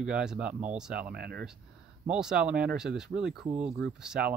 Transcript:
You guys about mole salamanders. Mole salamanders are this really cool group of salamanders.